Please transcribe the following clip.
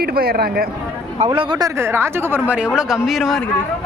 போயிடுறாங்க. அவ்வளோ கூட்டம் இருக்குது. ராஜகோபுரம் பாரு எவ்வளோ கம்பீரமாக இருக்குது.